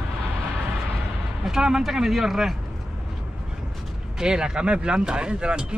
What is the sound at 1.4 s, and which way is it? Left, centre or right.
Speech, centre.